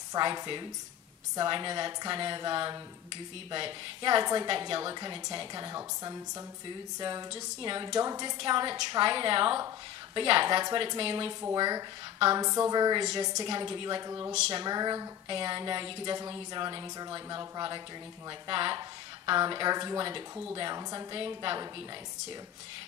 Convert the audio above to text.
Fried foods. So I know that's kind of goofy, but yeah, it's like that yellow kind of tint kind of helps some foods. So just, you know, don't discount it, try it out. But yeah, that's what it's mainly for. Silver is just to kind of give you like a little shimmer, and you could definitely use it on any sort of like metal product or anything like that. Or if you wanted to cool down something, that would be nice too.